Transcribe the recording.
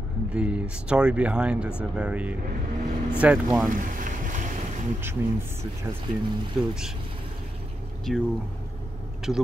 The story behind is a very sad one, which means it has been built due to the